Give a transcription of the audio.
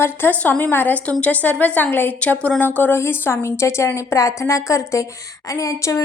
अर्थ स्वामी महाराज तुमच्या सर्व चांगल्या इच्छा पूर्ण करो ही स्वामींच्या चरणी प्रार्थना करते. आणि आजच्या.